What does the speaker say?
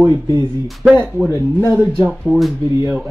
Boy Bizzy, back with another Jump Force video.